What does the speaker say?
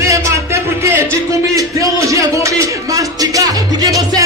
Até porque de comida ideologia vou me mastigar, porque você é